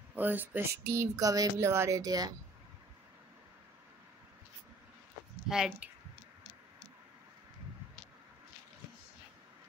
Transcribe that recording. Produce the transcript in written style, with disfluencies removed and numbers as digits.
और इस पर स्टीव का वेब लगा देते हैं। हेड।